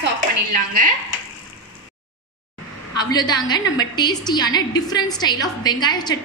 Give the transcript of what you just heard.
Of பண்ணிடலாங்க. அவ்வளோதாங்க, நம்ம டேஸ்டியான different style of வெங்காய சட்னி.